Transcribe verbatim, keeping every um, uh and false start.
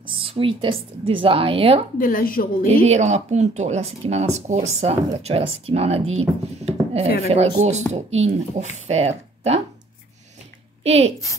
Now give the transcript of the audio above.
Sweetest Desire della Jolie. Ed erano appunto la settimana scorsa, cioè la settimana di eh, Ferragosto. Ferragosto in offerta. E